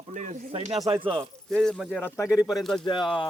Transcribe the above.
आपले सैन्य असायचं ते म्हणजे रत्नागिरीपर्यंत.